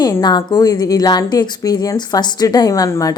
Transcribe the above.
నాకు ఇది ఇలాంటి experience first time అనమాట.